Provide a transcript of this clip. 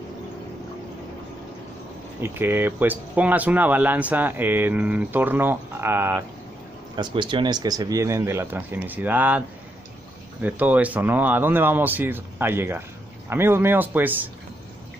Y que pues pongas una balanza en torno a las cuestiones que se vienen de la transgenicidad, de todo esto, ¿no? ¿A dónde vamos a ir a llegar? Amigos míos, pues.